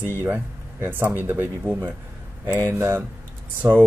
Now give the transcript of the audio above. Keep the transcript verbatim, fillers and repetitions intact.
Z, right? And some in the baby boomer. And um, so.